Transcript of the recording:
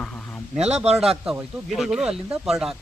ನೆಲ ಬರಡಾಗ್ತಾ ಹೋಯ್ತು, ಗಿಡಗಳು ಅಲ್ಲಿಂದ ಬರಡಾಗ್ತಾ.